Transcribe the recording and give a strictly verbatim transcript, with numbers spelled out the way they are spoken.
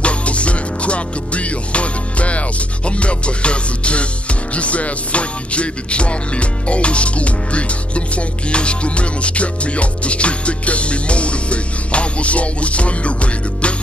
Represent. The crowd could be a hundred thousand. I'm never hesitant. Just ask Frankie J to drop me an old school beat. Them funky instrumentals kept me off the street. They kept me motivated. I was always underrated. Bet